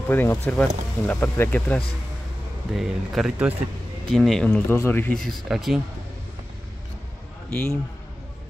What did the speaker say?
Pueden observar en la parte de aquí atrás del carrito este tiene unos dos orificios aquí y.